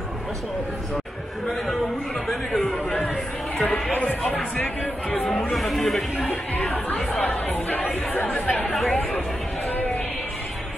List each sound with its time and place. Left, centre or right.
2.2 s chatter: centre
5.4 s speech: centre
6.2 s music: left
8.4 s chatter: left
8.6 s chatter: centre